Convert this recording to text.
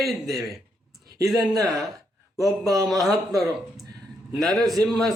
ಹೇಳಿದ್ದೇವೆ. ಇದನ್ನು ಒಬ್ಬ ಮಹಾತ್ಮರು ನರಸಿಂಹ.